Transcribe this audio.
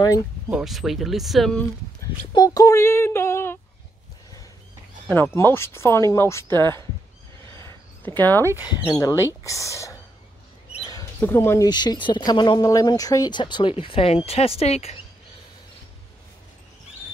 More sweet alyssum, more coriander. And I've finally mulched the garlic and the leeks. Look at all my new shoots that are coming on the lemon tree. It's absolutely fantastic.